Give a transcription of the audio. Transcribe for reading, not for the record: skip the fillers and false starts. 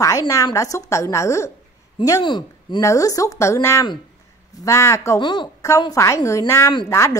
Phải nam đã xuất tự nữ, nhưng nữ xuất tự nam, và cũng không phải người nam đã.